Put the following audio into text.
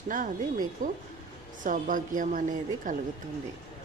అది మీకు సౌభాగ్యం అనేది కలుగుతుంది.